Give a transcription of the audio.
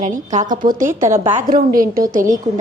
కాకపోతే తన బ్యాక్గ్రౌండ్ ఏంటో తెలియకుండా.